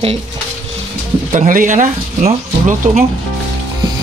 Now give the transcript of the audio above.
Okay. Tanghalian na, no? Magluto mo.